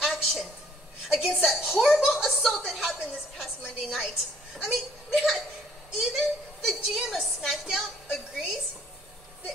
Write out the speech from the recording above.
Action against that horrible assault that happened this past Monday night. I mean, man, even the GM of SmackDown agrees that